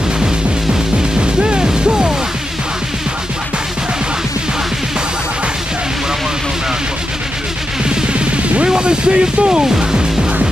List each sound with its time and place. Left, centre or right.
1.2 s music: right
8.1 s music: right
8.6 s speech: right
9.8 s music: right